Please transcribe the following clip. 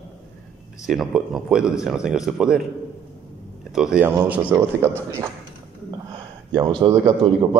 Dice, no, no puedo, dice, no tengo ese poder. Entonces llamó a un sacerdote católico. Llamó a un sacerdote católico.